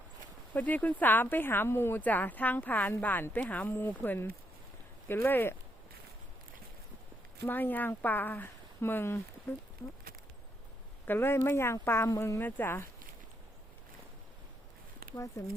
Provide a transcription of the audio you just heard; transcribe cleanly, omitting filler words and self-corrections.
พอดีคุณสามไปหาหมู่จ้ะ ทางผ่านบ้านไปหาหมู่เพิ่น ก็เลยมาย่างป่าเมือง ก็เลยมาย่างป่าเมืองนะจ๊ะ ว่าจะ